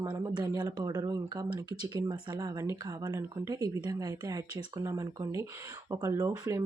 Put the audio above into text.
మనము ధనియాల పౌడరు ఇంకా మనకి చికెన్ మసాలా అవన్నీ కావాలనుకుంటే ఈ విధంగా అయితే యాడ్ చేసుకున్నాం అనుకోండి. ఒక లో ఫ్లేమ్.